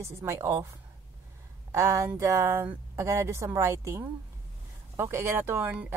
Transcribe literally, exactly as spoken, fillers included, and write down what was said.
This is my off. And um, I'm gonna do some writing. Okay, I'm gonna turn.